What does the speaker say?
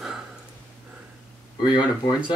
Were you on a porn site?